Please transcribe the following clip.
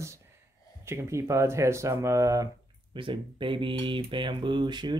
Chicken pea pods has some looks like baby bamboo shoots.